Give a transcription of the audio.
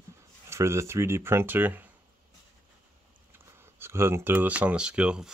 For the 3D printer. Let's go ahead and throw this on the scale.